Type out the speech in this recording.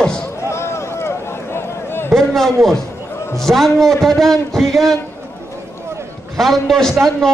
Bir navvoz. Zangotadan kelgan qarindoshlar.